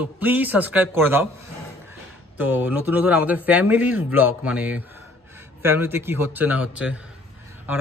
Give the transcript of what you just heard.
তো please subscribe করে দাও। তো নতুন নতুন আমাদের ফ্যামিলির ব্লগ, মানে ফ্যামিলিতে কি হচ্ছে না হচ্ছে, আমরা।